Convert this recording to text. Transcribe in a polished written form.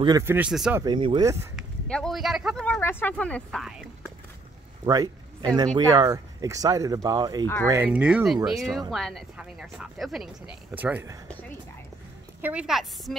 We're going to finish this up, Amy, with? Yeah, well, we got a couple more restaurants on this side. Right. So and then we are excited about a brand new restaurant. The new one that's having their soft opening today. That's right. I'll show you guys. Here we've got